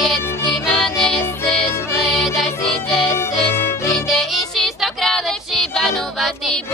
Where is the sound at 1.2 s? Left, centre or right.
Left.